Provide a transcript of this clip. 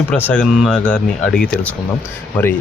ప్రసన్న గారిని అడిగి తెలుసుకుందాం. మరి.